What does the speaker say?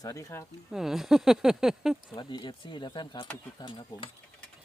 สวัสดีครับ อืม สวัสดี FC และแฟนคลับทุกๆท่านครับผม